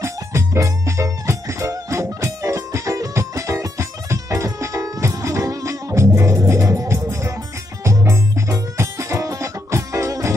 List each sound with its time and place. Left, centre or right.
0.0 s music: right